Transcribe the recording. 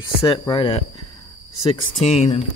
Set right at 16, and